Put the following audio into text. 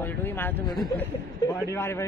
Body मारी।